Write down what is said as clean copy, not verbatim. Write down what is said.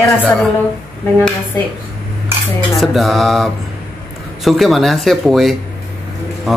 Rasa dulu dengan nasi. Sedap. Sungkit mana nasi pui.